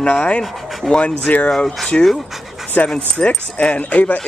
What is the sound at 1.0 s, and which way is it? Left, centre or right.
Speech, left.